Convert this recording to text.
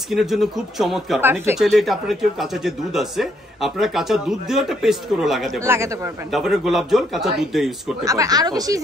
স্কিনের জন্য খুব চমৎকার। অনেকে চাইলে এটা আপনারা কেউ কাঁচা যে দুধ আছে, আপনারা কাঁচা দুধ দিয়ে একটা পেস্ট করে লাগাতে পারবেন। ডাবরের গোলাপ জল কাঁচা দুধ দিয়ে ইউজ করতে পারবেন। আরো বেশি।